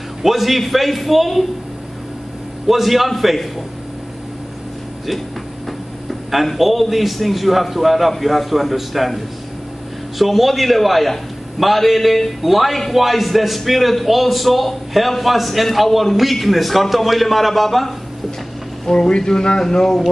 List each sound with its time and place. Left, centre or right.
0.2 s a man's voice: centre
2.6 s a man's voice: centre
5.7 s a man's voice: centre
18.9 s speech: left